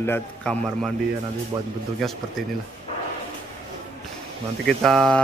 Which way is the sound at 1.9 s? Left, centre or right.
Centre.